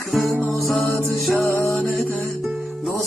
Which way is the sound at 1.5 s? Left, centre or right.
Left.